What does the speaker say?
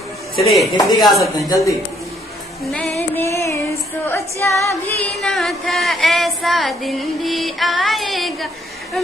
चलिए हिंदी गा सकते हैं जल्दी। मैंने सोचा भी ना था ऐसा दिन भी आएगा।